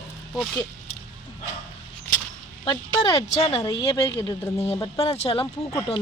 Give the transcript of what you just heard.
Okay, பட்பராட்சா நிறைய பேர் கேட்டுட்டு இருந்தீங்க. பட்பராட்சாலாம் பூ கொட்டு.